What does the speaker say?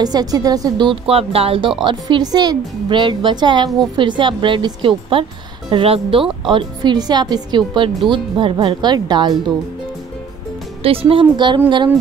इसे अच्छी तरह से दूध को आप डाल दो और फिर से ब्रेड बचा है वो फिर से आप ब्रेड इसके ऊपर रख दो और फिर से आप इसके ऊपर दूध भर भर कर डाल दो। तो इसमें हम गरम गरम